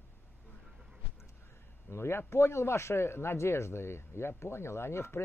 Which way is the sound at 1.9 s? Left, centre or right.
Left.